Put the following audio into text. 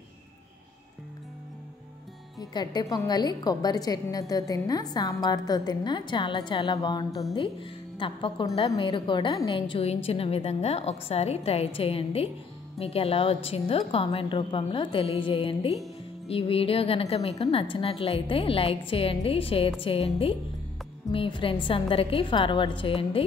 ఈ కట్టె పొంగలి కొబ్బరి చట్నీతో తిన్నా, సాంబార్తో తిన్నా చాలా చాలా బాగుంటుంది. తప్పకుండా మీరు కూడా నేను చూపించిన విధంగా ఒకసారి ట్రై చేయండి. మీకు ఎలా వచ్చిందో కామెంట్ రూపంలో తెలియజేయండి. ఈ వీడియో కనుక మీకు నచ్చినట్లయితే లైక్ చేయండి, షేర్ చేయండి, మీ ఫ్రెండ్స్ అందరికీ ఫార్వర్డ్ చేయండి.